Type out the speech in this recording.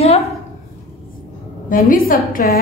When we subtract.